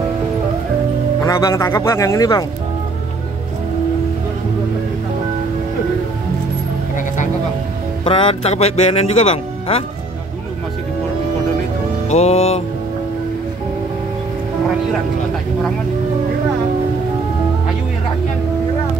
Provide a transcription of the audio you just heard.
Pernah Bang tangkap Bang yang ini Bang? Pernah ketangkap Bang? Pernah tangkap BNN juga Bang? Hah? Nah, dulu masih di Polda Metro. Oh. Orang Iran katanya, orang mana? Iran. Ayo Iranian. Iran.